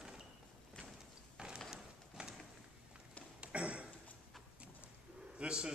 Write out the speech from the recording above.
This